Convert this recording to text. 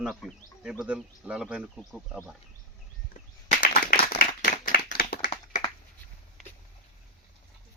આપ્યું તે બદલ લાલાભાઈનો ખૂબ ખૂબ આભાર.